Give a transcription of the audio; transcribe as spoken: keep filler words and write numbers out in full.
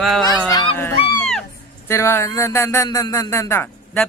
வா வா வா. சரி வா. இந்த இந்த இந்த இந்த இந்த இந்த இந்த.